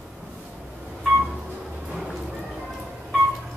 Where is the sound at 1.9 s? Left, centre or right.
Centre.